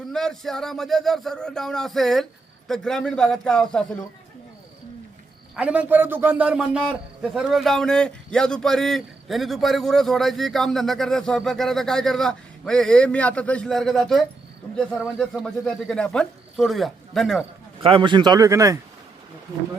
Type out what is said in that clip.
जुन्नर शहरामध्ये जर server down असेल तर ग्रामीण भागात काय अवस्था असेल हो? आणि मग परत दुकानदार म्हणणार ते सर्व्हर डाऊन आहे, या दुपारी त्यांनी दुपारी गुरं सोडायची, कामधंदा करायचा, स्वयंपाक करायचा, काय करायचा. म्हणजे हे मी आता तहसीलदारकडे जातोय, तुमच्या सर्वांच्या समस्या त्या ठिकाणी आपण सोडूया. धन्यवाद. काय मशीन चालू आहे की नाही?